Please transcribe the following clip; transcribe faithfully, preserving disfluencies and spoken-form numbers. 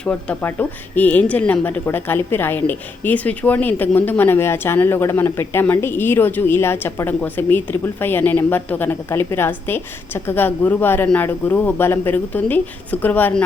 బోర్డ్తో పాటు ఈ ఏంజల్ నెంబర్ని కూడా కలిపి రాయండి. ఈ స్విచ్ బోర్డ్ని ఇంతకుముందు మన ఛానల్లో కూడా మనం పెట్టామండి. ఈ రోజు ఇలా చెప్పడం కోసం ఈ త్రిబుల్ ఫైవ్ అనే నెంబర్తో కనుక కలిపి రాస్తే చక్కగా గురువారం నాడు గురువు బలం పెరుగుతుంది. శుక్రవారం.